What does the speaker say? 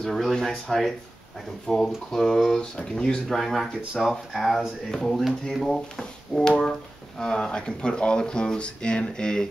It's a really nice height. I can fold the clothes. I can use the drying rack itself as a folding table, or I can put all the clothes in a